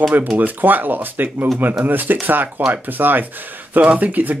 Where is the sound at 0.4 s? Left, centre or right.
Right.